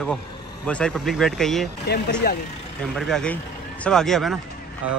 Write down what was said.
देखो बहुत सारी पब्लिक बैठ गई है, टेम्पर भी आ गई, टेम्पर भी आ गई, सब आ गया अब है ना।